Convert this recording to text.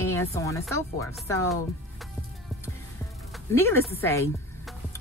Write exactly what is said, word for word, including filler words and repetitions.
And so on and so forth. So needless to say,